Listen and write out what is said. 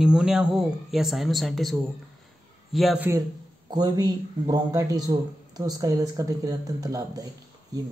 Pneumonia हो या sinusitis हो या फिर कोई भी ब्रोंकाइटिस हो, तो उसका इलाज करने के लिए अत्यंत लाभदायक ये।